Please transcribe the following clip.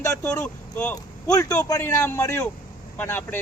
અંદર થોડું ઉલટું પરિણામ મળ્યું, પણ આપણે.